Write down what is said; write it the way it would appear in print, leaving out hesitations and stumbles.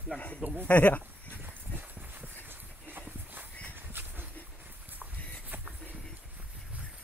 Langs de Dommel. Ja.